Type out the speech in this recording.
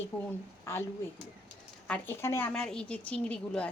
বেগুন, আলু এগুলো। আর এখানে আমার এই যে চিংড়িগুলো।